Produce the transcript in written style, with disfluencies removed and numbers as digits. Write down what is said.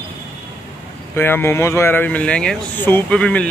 तो यहाँ मोमोज़ वगैरह भी मिल जाएंगे, सूप भी मिल।